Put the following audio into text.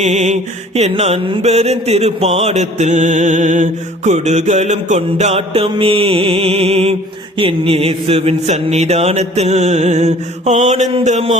என் அன்பரின் திருப்பாடத்தில் குடுகலும் கொண்டாட்டமே. என் இயேசுவின் சன்னிதானத்தில் ஆனந்தமா.